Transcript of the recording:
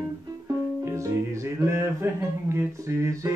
Is easy living, it's easy.